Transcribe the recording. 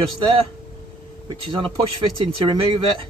Just there, which is on a push fitting to remove it.